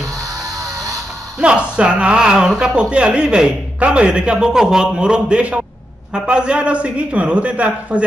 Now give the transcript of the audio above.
Nossa, não, não capotei ali, velho. Calma aí, daqui a pouco eu volto, moro? Deixa. Rapaziada, é o seguinte, mano. Eu vou tentar aqui fazer.